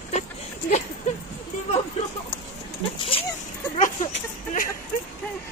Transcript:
Di ba, bro? Bro.